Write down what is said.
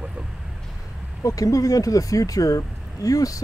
With them. Okay, moving on to the future, you